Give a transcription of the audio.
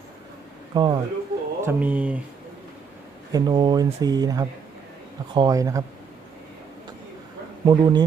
ก็ จะมี NO NC นะครับ คอยนะครับ โมดูลนี้